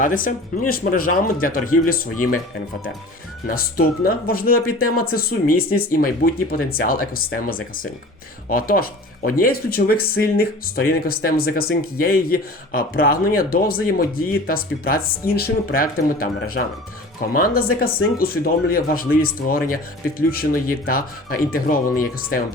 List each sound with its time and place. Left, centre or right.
0.0 s speech: left
3.4 s speech: left